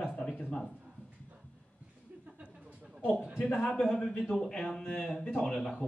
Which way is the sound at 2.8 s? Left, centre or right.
Centre.